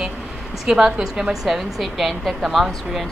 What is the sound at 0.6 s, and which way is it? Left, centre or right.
A woman's voice, centre.